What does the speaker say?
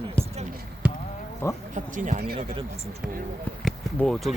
어? 확진이 아닌 애들은 무슨 조 뭐 저기.